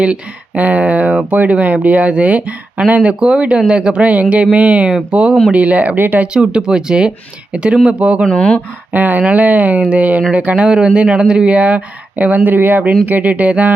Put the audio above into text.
போயிடுவேன் எப்படியாவது. ஆனால் இந்த கோவிட் வந்ததுக்கப்புறம் எங்கேயுமே போக முடியல. அப்படியே டச்சு விட்டு போச்சு. திரும்ப போகணும். அதனால் இந்த என்னுடைய கணவர் வந்து நடந்துடுவியா வந்துடுவியா அப்படின்னு கேட்டுகிட்டே தான்.